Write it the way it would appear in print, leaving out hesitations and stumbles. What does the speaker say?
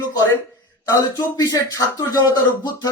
করেন, তাহলে 24-এর ছাত্র জনতার অভ্যুত্থান।